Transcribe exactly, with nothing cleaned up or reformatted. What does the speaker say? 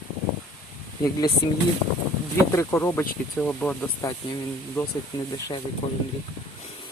Як для сім'ї дві-три коробочки цього було достатньо. Він досить недешевий кожен рік.